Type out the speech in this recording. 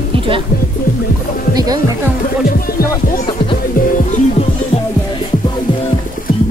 You do it. There you go. Go and watch, go walk up with them.